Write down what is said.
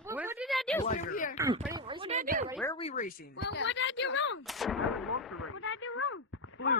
What did I do? Here. What did I do? Where are we racing? Well, what did I do wrong? What did I do wrong? Blue.